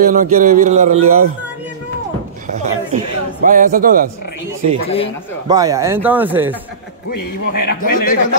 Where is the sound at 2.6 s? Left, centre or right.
Right.